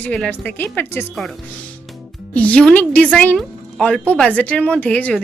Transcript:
Jewellers থেকেই purchase করো। Unique design, অল্প বাজেটের মধ্যে যদি।